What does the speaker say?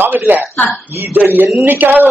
இதை என்னைக்காவது.